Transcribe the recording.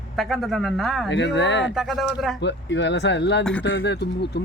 ತಕ್ಕಂತದ ನನ್ನ ನೀವು ತಕದ ಹೋದ್ರೆ. ಇವಾಗೆಲ್ಲ ಸರ್, ಎಲ್ಲ ನಿಮ್ಮ ಥರದೇ ತುಂಬ. ತುಂಬ.